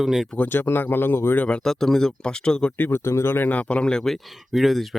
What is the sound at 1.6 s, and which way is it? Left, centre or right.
A man's voice, centre.